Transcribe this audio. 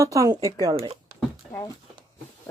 사탕 액괴 할래. 그래.